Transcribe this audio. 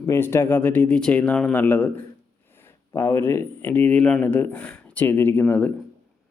വേസ്റ്റാക്കാത്ത രീതിയിൽ ചെയ്യുന്നതാണ് നല്ലത്. അപ്പോൾ ആ ഒരു രീതിയിലാണിത് ചെയ്തിരിക്കുന്നത്.